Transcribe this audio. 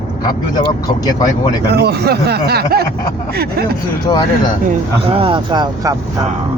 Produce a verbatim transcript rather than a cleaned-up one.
ครับอยู่แต่ว่าเขาเกียร์ถอยเขาอะไรกัน เรื่องซื้อทั่วได้ล่ะ อ่าครับครับครับ อ่า